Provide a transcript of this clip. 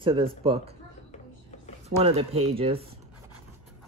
To this book. It's one of the pages.